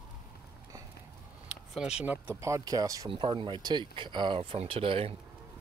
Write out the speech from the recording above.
Finishing up the podcast from Pardon My Take from today.